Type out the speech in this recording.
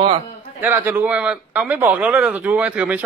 แล้วเราจะรู้ไหมว่าเอาไม่บอกเราแล้วเราจะรู้ไหมเธอไม่ชอบ